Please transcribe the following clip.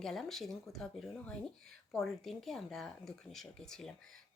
গেলাম, সেদিন কোথাও বেরোনো হয়নি। পরের দিনকে আমরা দক্ষিণেশ্বর গেছিলাম।